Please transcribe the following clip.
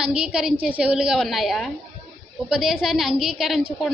అంగీకరించే చెవులుగా ఉన్నాయా? ఉపదేశాన్ని అంగీకరించకుండా.